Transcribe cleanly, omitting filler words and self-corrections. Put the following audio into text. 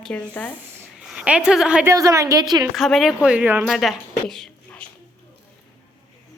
Herkes de. Evet, hadi o zaman geçin. Kameraya koyuyorum hadi. Bir.